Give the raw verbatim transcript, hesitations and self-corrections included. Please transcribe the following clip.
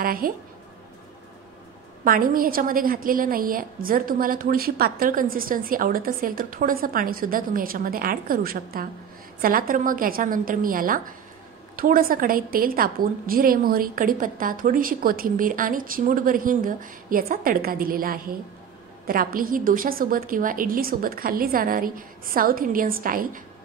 आहे. पाणी मी ह्याच्यामध्ये घातलेलं नाही आहे. जर तुम्हाला थोडीशी पातळ कन्सिस्टन्सी आवडत असेल तर थोडंसं पाणीसुद्धा तुम्ही याच्यामध्ये ॲड करू शकता. चला तर मग याच्यानंतर मी याला थोडंसं कढईत तेल तापून जिरे, मोहरी, कढीपत्ता, थोडीशी कोथिंबीर आणि चिमूटभर हिंग याचा तडका दिलेला आहे. तर आपली ही दोशासोबत किंवा इडलीसोबत खाल्ली जाणारी south Indian style.